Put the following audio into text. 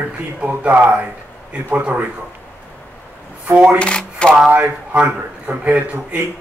People died in Puerto Rico. 4,500 compared to 8.